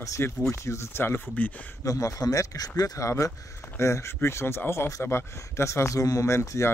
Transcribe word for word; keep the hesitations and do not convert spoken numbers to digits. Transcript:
Passiert, wo ich die soziale Phobie nochmal vermehrt gespürt habe. Äh, spüre ich sonst auch oft, aber das war so ein Moment, ja.